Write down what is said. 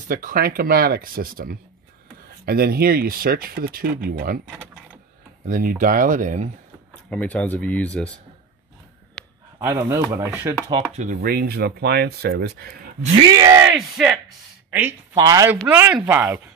The Crankomatic system. And then here you search for the tube you want, and then you dial it in. How many times have you used this? I don't know, but I should talk to the Range and Appliance Service. GA68595.